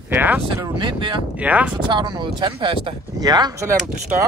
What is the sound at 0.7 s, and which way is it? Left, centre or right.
Speech, centre.